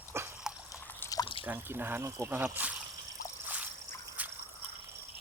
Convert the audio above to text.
การกินอาหารของกบนะครับ